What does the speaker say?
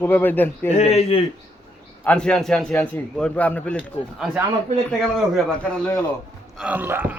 কবে ভাই দেন পেঁয়াজ দেন। এই যে আনছি আনছি আনছি আনছি। বল ভাই, আপনার প্লেট কো? আনছি, আমার প্লেটটা গেল হয়ে আবার কেন লয়ে গেল। আল্লাহ।